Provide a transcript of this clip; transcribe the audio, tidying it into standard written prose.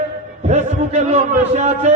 ফেসবুকের লোক বসে আছে।